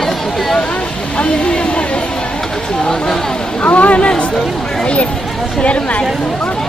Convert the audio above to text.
Ama hemen. Hayır. Yarım verdim.